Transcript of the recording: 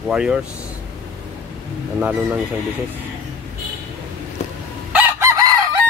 Warriors. Nanalo ng isang beses.